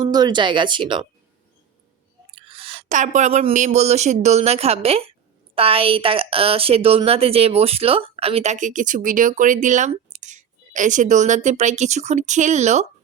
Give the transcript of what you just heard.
সুন্দর জায়গা ছিল। তারপর আমার মেয়ে বলল সে দোলনা খাবে, তাই সে দোলনাতে যেয়ে বসলো। আমি তাকে কিছু ভিডিও করে দিলাম। সে দোলনাতে প্রায় কিছুক্ষণ খেললো।